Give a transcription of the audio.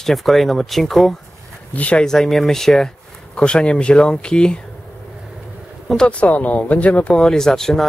W kolejnym odcinku. Dzisiaj zajmiemy się koszeniem zielonki. No to co, no, będziemy powoli zaczynać.